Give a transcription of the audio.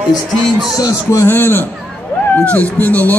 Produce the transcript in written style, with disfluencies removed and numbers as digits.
Is Team Susquehanna, which has been the